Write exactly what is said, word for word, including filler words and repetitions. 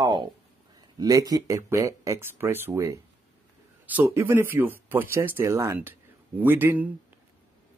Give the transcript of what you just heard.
Lekki Epe Expressway. So even if you've purchased a land within